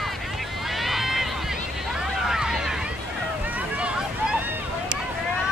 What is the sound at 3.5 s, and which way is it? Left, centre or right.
Boat, right.